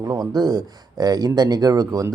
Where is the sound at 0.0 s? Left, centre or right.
Right.